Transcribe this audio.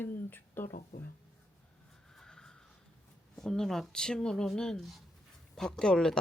춥더라고요. 오늘 아침으로는 밖에 원래